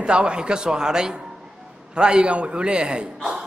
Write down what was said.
Intaa waxay ka soo hadhay ra'yigan wuxuu leeyahay.